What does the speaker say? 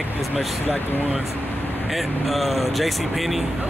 As much as she liked the ones at JCPenney.